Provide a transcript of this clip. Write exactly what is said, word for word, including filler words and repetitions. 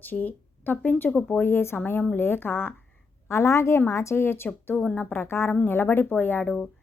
తప్పించుకుపోయే సమయం లేక అలాగే మాచయ్య చెప్తూ ఉన్న ప్రకారం నిలబడిపోయాడు.